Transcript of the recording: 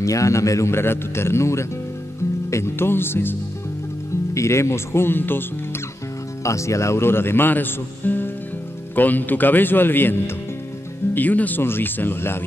Mañana me alumbrará tu ternura. Entonces iremos juntos hacia la aurora de marzo, con tu cabello al viento y una sonrisa en los labios.